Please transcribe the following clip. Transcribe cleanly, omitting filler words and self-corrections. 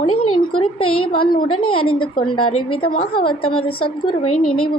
மொழிகளின் குறிப்பை உடனே அறிந்து கொண்டார். இவ்விதமாக அவர் தமது சத்குருவை நினைவு.